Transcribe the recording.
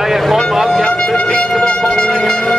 Ekholm alltjämt precis bakom.